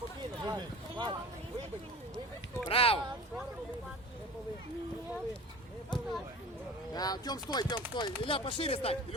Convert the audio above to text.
Браво! Да, Тём, стой, Тём, стой. Илья, пошире стань.